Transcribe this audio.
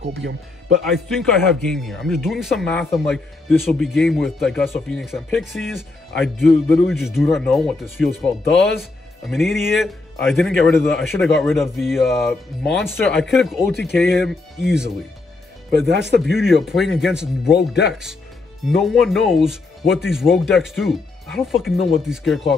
Copium. But I think I have game here. I'm just doing some math. I'm like, this will be game with Daigusto Phoenix and Pixies. I do literally just do not know what this field spell does. I'm an idiot. I didn't get rid of the... I should have got rid of the monster. I could have OTK him easily. But that's the beauty of playing against rogue decks. No one knows what these rogue decks do. I don't fucking know what these Scareclaw